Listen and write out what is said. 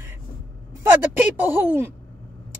For the people who